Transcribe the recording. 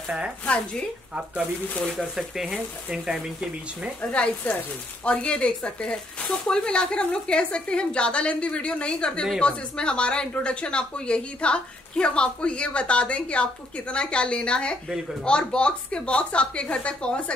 है। हाँ जी, आप कभी भी कॉल कर सकते हैं इन टाइमिंग के बीच में। Right sir. और ये देख सकते हैं, तो कुल मिलाकर हम लोग कह सकते हैं, हम ज्यादा लेंथी वीडियो नहीं करते because इसमें हमारा इंट्रोडक्शन आपको यही था कि हम आपको ये बता दें कि आपको कितना क्या लेना है। बिल्कुल। और बॉक्स के बॉक्स आपके घर तक पहुंच।